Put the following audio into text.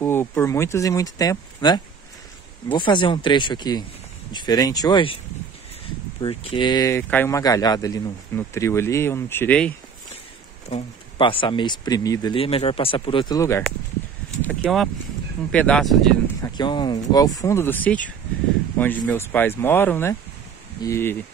Por muitos e muito tempo, né? Vou fazer um trecho aqui diferente hoje, porque caiu uma galhada ali no trio ali, eu não tirei. Então, passar meio espremido ali, é melhor passar por outro lugar. Aqui é um pedaço de... Aqui é o fundo do sítio, onde meus pais moram, né? E